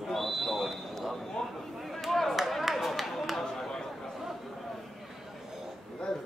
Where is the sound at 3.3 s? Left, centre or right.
Centre.